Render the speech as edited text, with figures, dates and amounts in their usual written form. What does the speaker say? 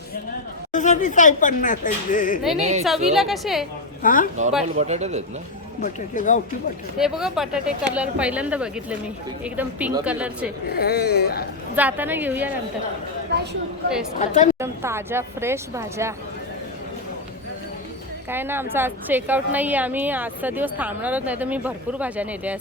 त्यासाठी काय 50 आहे? नाही, चवीला कसे? हा. नॉर्मल बटाटेच आहेत ना? बटाटे, गावठी बटाटे. हे बघा बटाटे, कलर पहिल्यांदा बघितले मी, एकदम पिंक कलरचे. जाताना घेऊया नंतर टेस्ट. एकदम ताज्या फ्रेश भाज्या. काय ना, आमचा आज चेकआउट नाही आहे, आम्ही आजचा दिवस थांबणारच नाही, तर मी भरपूर भाज्या नेल्या.